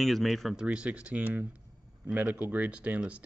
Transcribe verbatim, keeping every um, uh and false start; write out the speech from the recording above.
Is made from three sixteen medical grade stainless.